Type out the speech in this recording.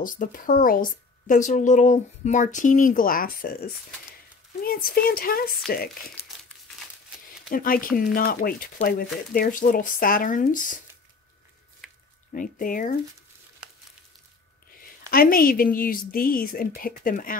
The pearls, those are little martini glasses. I mean, it's fantastic. And I cannot wait to play with it. There's little Saturns right there. I may even use these and pick them out.